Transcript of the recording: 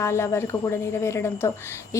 చాలా వరకు కూడా నెరవేరడంతో.